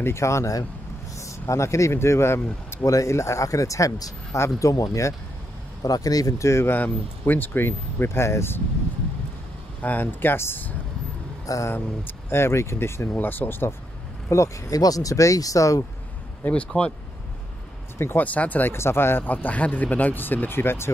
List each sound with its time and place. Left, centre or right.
0.0 s speech: left
2.8 s speech: left
9.8 s speech: left
11.4 s speech: left
11.7 s speech: left
14.3 s speech: left
16.4 s speech: centre
17.9 s speech: left
18.2 s speech: centre